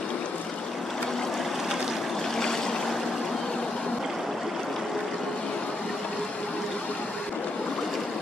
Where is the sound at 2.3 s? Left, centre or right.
Centre.